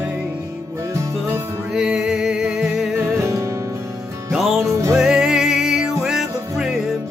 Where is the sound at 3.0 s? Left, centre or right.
Right.